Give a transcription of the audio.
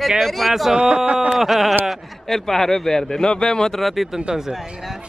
¿Qué pasó? El pájaro es verde. Nos vemos otro ratito entonces. Bye, gracias.